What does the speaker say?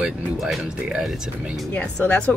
What new items they added to the menu. Yeah, so that's what